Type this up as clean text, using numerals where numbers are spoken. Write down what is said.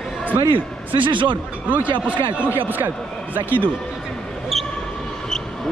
Смотри, слышишь, Жор, руки опускают, руки опускают. Закидывают.